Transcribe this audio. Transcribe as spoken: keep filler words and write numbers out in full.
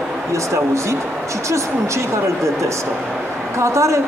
este auzit și ce spun cei care îl detestă. Ca atare,